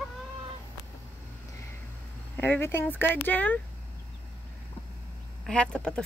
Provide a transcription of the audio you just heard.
Everything's good, Jim? I have to put the